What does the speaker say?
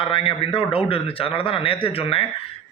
ஆடுறாங்க அப்படின்ற ஒரு டவுட் இருந்துச்சு. அதனால தான் நான் நேற்றே சொன்னேன்.